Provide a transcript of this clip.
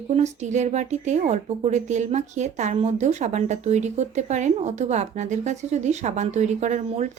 কোনো স্টিলের বাটিতে অল্প করে তেল মাখিয়ে তার মধ্যেও সাবানটা তৈরি করতে পারেন, অথবা আপনাদের কাছে যদি সাবান তৈরি করার মোল্ড